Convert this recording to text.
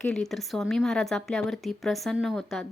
केली तर स्वामी महाराज आपल्यावरती प्रसन्न होतात.